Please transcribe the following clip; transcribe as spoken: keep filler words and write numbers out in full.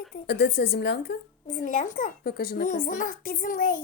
А де ця землянка? Землянка? Ну, Покажи на карті. Вона під землею.